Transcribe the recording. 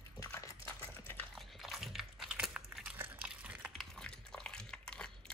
(no speech)